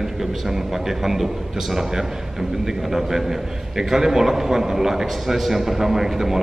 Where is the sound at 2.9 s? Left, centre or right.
Centre.